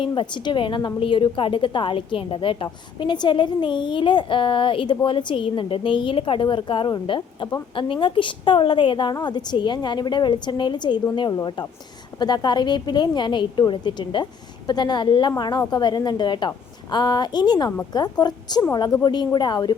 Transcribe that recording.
വച്ചിട്ട് വേണം നമ്മൾ ഈ ഒരു കടുക് താളിക്കേണ്ടത് കേട്ടോ. പിന്നെ ചിലർ നെയ്യിൽ ഇതുപോലെ ചെയ്യുന്നുണ്ട്, നെയ്യിൽ കടുക് വറുക്കാറുമുണ്ട്. അപ്പം നിങ്ങൾക്ക് ഇഷ്ടമുള്ളത് ഏതാണോ അത് ചെയ്യാം. ഞാനിവിടെ വെളിച്ചെണ്ണയിൽ ചെയ്തു എന്നേ ഉള്ളൂ കേട്ടോ. അപ്പോൾ ഇതാ കറിവേപ്പിലയും ഞാൻ ഇട്ട് കൊടുത്തിട്ടുണ്ട്. ഇപ്പോൾ തന്നെ നല്ല മണമൊക്കെ വരുന്നുണ്ട് കേട്ടോ. ഇനി നമുക്ക് കുറച്ച് മുളക് പൊടിയും കൂടെ ആ ഒരു